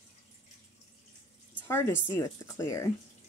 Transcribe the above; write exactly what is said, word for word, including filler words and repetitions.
It's hard to see with the clear.